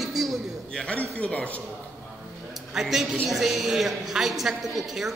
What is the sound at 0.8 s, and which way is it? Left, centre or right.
Speech, left.